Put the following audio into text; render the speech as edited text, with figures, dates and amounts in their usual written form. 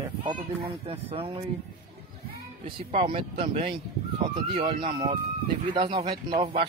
Falta de manutenção e principalmente também falta de óleo na moto. Devido às 99.